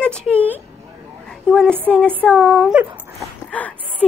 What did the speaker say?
The tree. You want to sing a song?